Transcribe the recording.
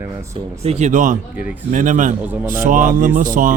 Menemen soğumasın. Peki Doğan, Gereksiz. menemen O zaman soğanlı mı.